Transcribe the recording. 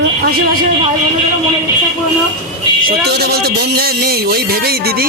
আশেপাশের ভাই বোনেদেরও মনের ইচ্ছা পূরণ হোক। সত্যি কথা বলতে বনগাঁয় নেই, ওই ভেবেই দিদি।